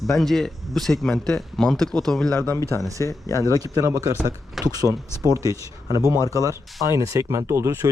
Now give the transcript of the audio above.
Bence bu segmentte mantıklı otomobillerden bir tanesi. Yani rakiplerine bakarsak Tucson, Sportage, hani bu markalar aynı segmentte olduğunu.